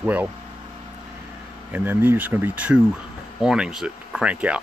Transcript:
Well. And then these are going to be two awnings that crank out.